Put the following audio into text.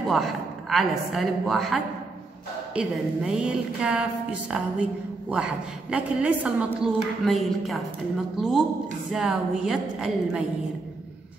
1 على سالب 1، إذا ميل كاف يساوي 1. لكن ليس المطلوب ميل كاف، المطلوب زاوية الميل.